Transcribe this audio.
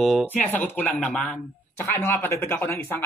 Sinasagot ko lang naman. Tsaka ano nga, padagdag ako ng isang